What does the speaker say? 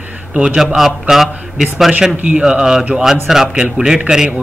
तो जब आपका डिस्पर्शन की जो आंसर आप कैलकुलेट करें।